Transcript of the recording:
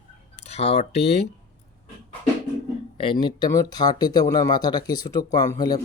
30। এই নিট্টামিউর 30-তে ওনার মাথাটা কিছুটুকু কম হলে।